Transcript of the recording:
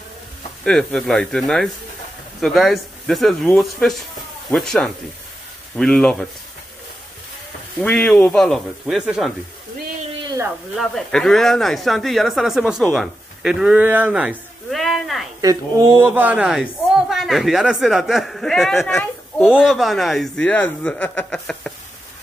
If it lighted nice. So guys, this is roast fish with Shanti. We love it. We over love it. Where's the Shanti? Real, real love. Love it. It's real nice. Shanti, you understand the same slogan? It's real nice. Real nice. It over nice. Over nice. You understand that? Real nice. Over nice, yes.